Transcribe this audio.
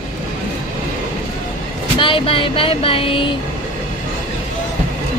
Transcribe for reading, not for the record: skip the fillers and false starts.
Bye bye bye bye.